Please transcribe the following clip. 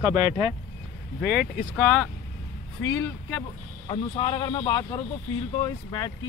का बैट है। वेट इसका फील के अनुसार अगर मैं बात करूं तो फील तो इस बैट की।